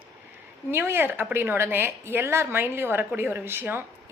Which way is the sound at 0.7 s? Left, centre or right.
Right.